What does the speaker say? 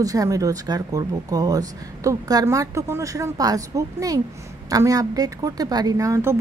বুঝে আমি রোজগার করব কজ তো কর্মার তো কোনো সেরকম পাসবুক নেই, আমি আপডেট করতে পারি না। তো।